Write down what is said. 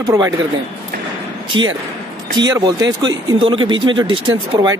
Provide करते हैं, cheer बोलते हैं इसको। इन दोनों के बीच में जो डिस्टेंस प्रोवाइड।